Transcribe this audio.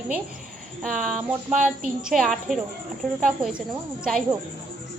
মোটমাট 3 6 18, 18টা হয়েছে না, যাই হোক।